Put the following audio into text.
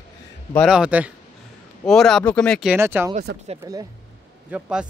बड़ा होता है। और आप लोग को मैं कहना चाहूँगा, सबसे पहले जो पास।